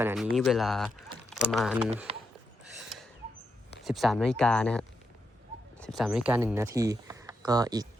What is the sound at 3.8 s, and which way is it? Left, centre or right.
Speech, centre.